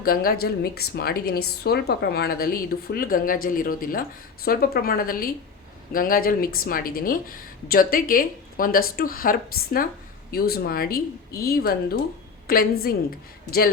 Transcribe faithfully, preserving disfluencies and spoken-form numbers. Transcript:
ಗಂಗಾಜಲ್ mix ಮಾಡಿದ್ದೀನಿ ಸ್ವಲ್ಪ ಪ್ರಮಾಣದಲ್ಲಿ. ಇದು ಫುಲ್ ಗಂಗಾಜಲ್ ಇರೋದಿಲ್ಲ, ಸ್ವಲ್ಪ ಪ್ರಮಾಣದಲ್ಲಿ ಗಂಗಾಜಲ್ ಮಿಕ್ಸ್ ಮಾಡಿದ್ದೀನಿ. ಜೊತೆಗೆ ಒಂದಷ್ಟು ಹರ್ಬ್ಸ್ನ ಯೂಸ್ ಮಾಡಿ ಈ ಒಂದು ಕ್ಲೆನ್ಸಿಂಗ್ ಜೆಲ್.